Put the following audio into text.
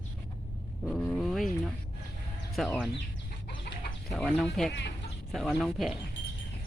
โอ้ยเนาะ สะอ่อน สะอ่อนน้องแพ็ก สะอ่อนน้องแพะ